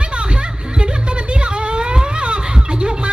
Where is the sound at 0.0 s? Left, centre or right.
Right.